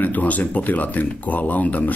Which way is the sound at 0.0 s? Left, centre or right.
Left.